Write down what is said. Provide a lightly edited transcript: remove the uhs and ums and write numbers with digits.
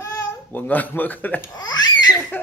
Quần ngơi mới có.